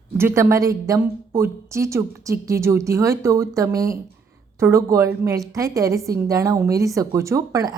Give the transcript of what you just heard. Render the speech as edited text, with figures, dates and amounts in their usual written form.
જો તમારે એકદમ પોચી ચીક્કી જોઈતી હોય તો તમે થોડો ગોળ મેલ્ટ થાય ત્યારે સિંગદાણા ઉમેરી શકો છો, પણ.